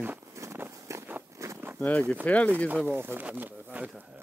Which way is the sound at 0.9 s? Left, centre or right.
Right.